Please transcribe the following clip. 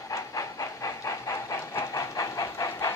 (no speech)